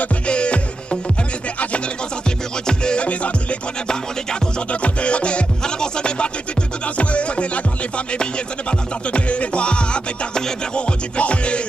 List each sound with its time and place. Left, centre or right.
0.3 s music: left
2.6 s music: left
4.8 s music: left
8.6 s music: left
11.1 s music: left